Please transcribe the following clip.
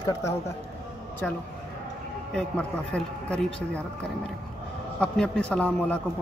करता होगा। चलो एक मरतबा फिर करीब से ज़ियारत करें मेरे को। अपनी अपनी सलाम मौला को।